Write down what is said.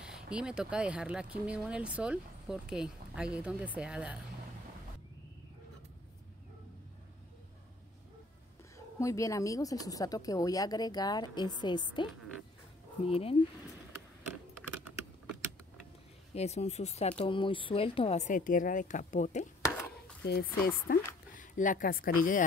Y me toca dejarla aquí mismo en el sol porque ahí es donde se ha dado. Muy bien, amigos, el sustrato que voy a agregar es este. Miren, es un sustrato muy suelto a base de tierra de capote, que es esta. La cascarilla de